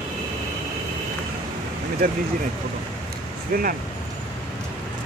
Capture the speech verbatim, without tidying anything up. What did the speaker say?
हम इधर लीजिए ना एक फोटो। स्पिनर।